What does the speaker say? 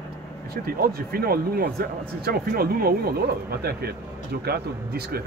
E senti, oggi fino all'1-0, anzi, diciamo fino all'1-1 loro avevate anche giocato discretamente.